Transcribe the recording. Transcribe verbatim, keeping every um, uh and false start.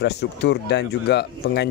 Infrastruktur dan juga penganjuran.